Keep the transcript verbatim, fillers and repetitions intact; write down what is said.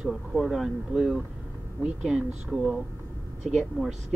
To a Cordon Bleu weekend school to get more skills.